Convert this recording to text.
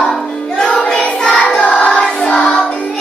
Любий садочок.